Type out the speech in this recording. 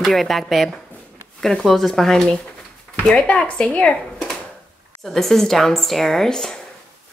Be right back, babe. I'm gonna close this behind me. Be right back, stay here. So this is downstairs.